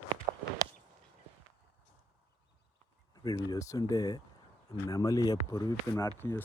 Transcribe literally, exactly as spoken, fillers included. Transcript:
వీటిని చూస్తుంటే నెమలి పురివిప్పి నాట్యం చేస్తుంది.